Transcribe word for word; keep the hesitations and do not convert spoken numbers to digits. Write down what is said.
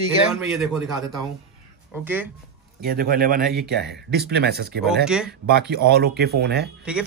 Eleven में ये देखो दिखा देता हूँ। ओके, ये देखो इलेवन है, ये क्या है, display message cable है, बाकी all okay phone है। ठीक है।